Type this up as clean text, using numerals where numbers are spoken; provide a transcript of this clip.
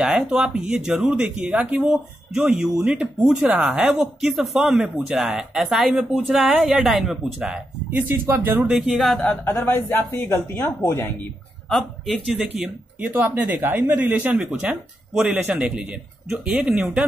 जाए तो आप ये जरूर देखिएगा कि वो जो यूनिट पूछ रहा है वो किस फॉर्म में पूछ रहा है, एसआई में पूछ रहा है या डाइन में पूछ रहा है। इस चीज को आप जरूर देखिएगा, अदरवाइज आपसे ये गलतियां हो जाएंगी। अब एक चीज देखिए, ये तो आपने देखा, इनमें रिलेशन भी कुछ है, वो रिलेशन देख लीजिए। जो 1 न्यूटन